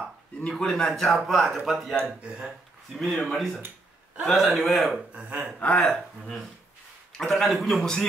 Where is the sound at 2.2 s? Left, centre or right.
Centre.